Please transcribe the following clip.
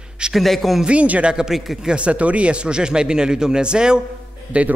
Și când ai convingerea că prin căsătorie slujești mai bine lui Dumnezeu, dă-i drumul.